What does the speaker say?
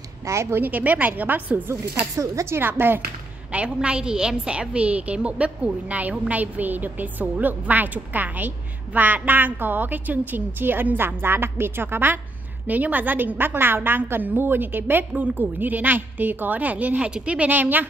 Đấy, với những cái bếp này thì các bác sử dụng thì thật sự rất chi là bền. Đấy, hôm nay thì em sẽ về cái mẫu bếp củi này, hôm nay về được cái số lượng vài chục cái và đang có cái chương trình tri ân giảm giá đặc biệt cho các bác. Nếu như mà gia đình bác nào đang cần mua những cái bếp đun củi như thế này thì có thể liên hệ trực tiếp bên em nhá.